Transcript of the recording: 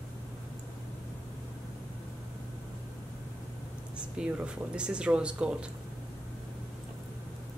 It's beautiful. This is rose gold.